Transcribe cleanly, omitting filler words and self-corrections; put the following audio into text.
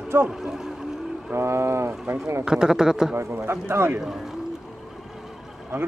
아, 낭창 갔다 갔다 갔다. 말고 말고. 땅땅하게.